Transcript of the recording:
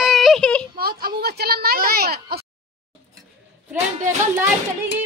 बहुत अब वो चलन नहीं लगा है। फ्रेंड देखो लाइट चली गई।